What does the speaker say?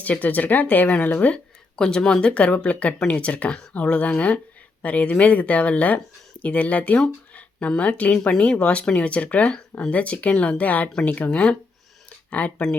எடுத்து வச்சுருக்கேன். தேவையான அளவு கொஞ்சமாக வந்து கருவேப்பிலை கட் பண்ணி வச்சுருக்கேன். அவ்வளோதாங்க, வேறு எதுவுமே இதுக்கு தேவையில்ல. இது எல்லாத்தையும் நம்ம க்ளீன் பண்ணி வாஷ் பண்ணி வச்சுருக்கிற அந்த சிக்கனில் வந்து ஆட் பண்ணிக்கோங்க. ஆட் பண்ணி.